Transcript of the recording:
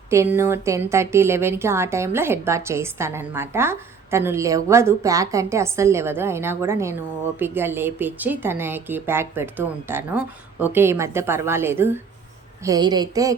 10, 10:30, 11కి ఆ టైంలో head bath చేయిస్తానన్నమాట. తను లేవదు, ప్యాక్ అంటే అస్సలు లేవదు. అయినా కూడా నేను ఓపికగా లేపించి తనకి ప్యాక్ పెడుతూ ఉంటాను. ఓకే, ఈ మధ్య పర్వాలేదు, హెయిర్ అయితే.